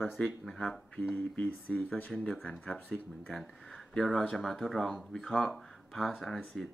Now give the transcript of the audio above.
ก็ sig นะครับ PBC ก็เช่นเดียวกันครับ sig เหมือนกัน เดี๋ยวเราจะมาทดลองวิเคราะห์ Path Analysis.